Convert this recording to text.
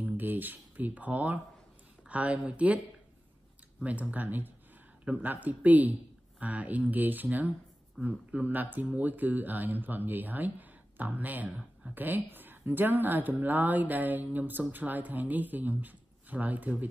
Engage people ហើយមួយទៀតមិនសំខាន់នេះលំដាប់ទី2អា engage ហ្នឹងលំដាប់ទី1គឺខ្ញុំធ្លាប់និយាយហើយ thumbnail។ OK អញ្ចឹងចម្លើយដែលខ្ញុំសូមឆ្លើយថ្ងៃនេះគឺខ្ញុំឆ្លើយធ្វើ។